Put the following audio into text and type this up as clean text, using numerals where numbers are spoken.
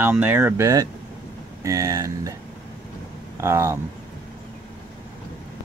There a bit, and